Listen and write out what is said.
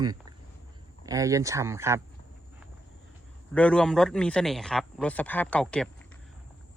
แอร์เย็นฉ่ำครับ โดยรวมรถมีเสน่ห์ครับ รถสภาพเก่าเก็บ